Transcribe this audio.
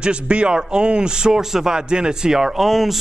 Just be our own source of identity, our own